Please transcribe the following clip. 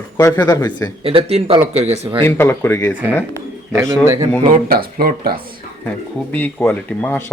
কয় ফেদার হয়েছে? এটা 3 পালক করে গেছে ভাই। 3 পালক করে গিয়েছে না? একদম দেখেন floor touch, floor touch. হ্যাঁ, খুবই কোয়ালিটি।